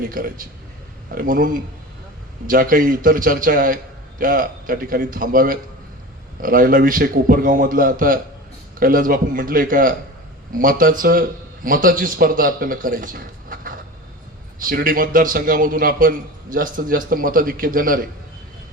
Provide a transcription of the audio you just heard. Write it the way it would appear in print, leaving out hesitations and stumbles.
करायची. आणि म्हणून ज्या काही इतर चर्चा आहेत त्या त्या ठिकाणी थांबाव्यात. राहिला विषय कोपरगावमधला, आता कैलास बापू म्हटले का मताची स्पर्धा आपल्याला करायची. शिर्डी मतदारसंघामधून आपण जास्तीत जास्त मताधिक्य देणार आहे.